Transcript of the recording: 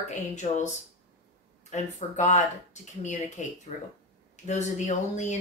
Archangels and for God to communicate through. Those are the only